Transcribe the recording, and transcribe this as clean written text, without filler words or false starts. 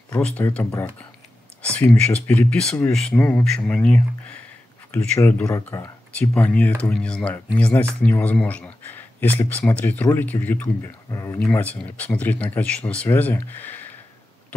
Просто это брак. С Фими сейчас переписываюсь, ну, в общем, они включают дурака. Типа они этого не знают. Не знать это невозможно. Если посмотреть ролики в Ютубе внимательно, посмотреть на качество связи, то